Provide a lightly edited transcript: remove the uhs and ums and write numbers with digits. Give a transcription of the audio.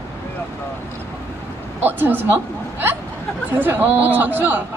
잠시만. 잠시만. 잠시만.